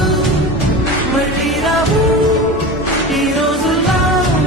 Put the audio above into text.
మళ్ళీ రావు ఈ రోజుల్లా.